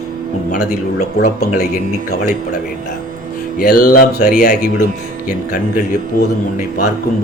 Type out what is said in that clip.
உன் மனதில் உள்ள குழப்பங்களை எண்ணி கவலைப்பட வேண்டாம். எல்லாம் சரியாகிவிடும். என் கண்கள் எப்போதும் உன்னை பார்க்கும்.